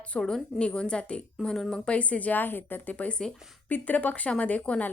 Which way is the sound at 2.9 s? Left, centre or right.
Left.